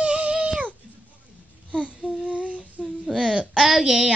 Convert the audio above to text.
Oh yeah.